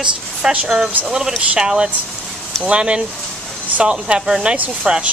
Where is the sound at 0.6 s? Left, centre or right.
Centre.